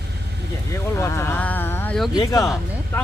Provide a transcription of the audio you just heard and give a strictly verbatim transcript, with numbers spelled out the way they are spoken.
이게 얘가 올라왔잖아. 아, 여기 얘가 터놨네. 땅.